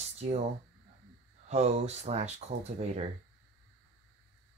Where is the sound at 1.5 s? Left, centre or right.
Right.